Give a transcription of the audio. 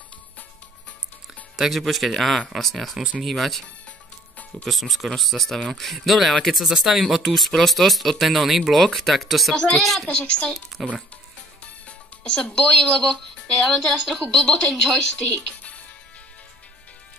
Takže počkať, aha, vlastne ja sa musím hýbať. Koľko som skoro sa zastavil. Dobre, ale keď sa zastavím o tú sprostosť, o ten oný blok, tak to sa počíta. Dobre. Ja sa bojím, lebo ja mám teraz trochu blbo ten joystick.